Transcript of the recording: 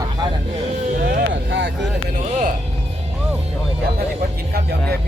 ค่าคือได้ไหมเนาะ เดี๋ยวถ้าเด็กคนกินคำเดียว